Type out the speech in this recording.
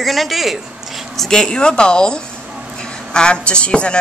You're going to do is get you a bowl. I'm just using